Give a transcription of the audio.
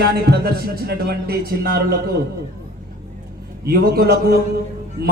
ప్రదర్శించినటువంటి చిన్నారులకు, యువకులకు.